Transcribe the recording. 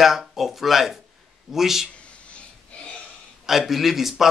Of life, which I believe is part.